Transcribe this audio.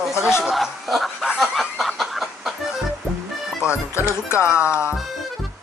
화장실 갔다. 아빠가 좀 잘라줄까?